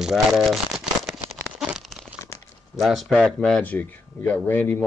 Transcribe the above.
Nevada. Last pack magic. We got Randy